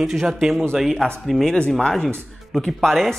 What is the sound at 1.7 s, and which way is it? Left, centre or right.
Speech, centre.